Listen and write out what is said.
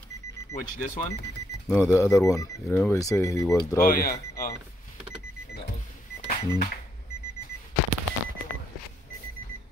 Which, this one? No, the other one. You remember he said he was driving? Oh yeah. Oh.